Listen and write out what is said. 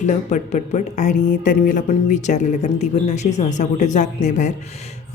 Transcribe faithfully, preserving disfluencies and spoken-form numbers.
पटपटपट. आणि तन्वीला पण विचारलेलं, कारण ती पण अशी सहसा कुठे जात नाही बाहेर.